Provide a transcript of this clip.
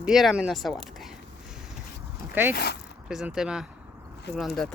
Zbieramy na sałatkę. Ok, chryzantema wygląda.